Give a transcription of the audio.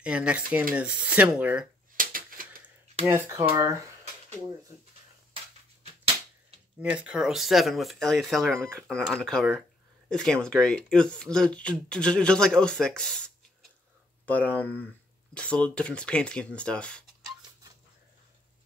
And next game is similar. NASCAR, where is it? NASCAR 07 with Elliot Sadler on the cover. This game was great. It was just like 06, but just a little different paint schemes and stuff.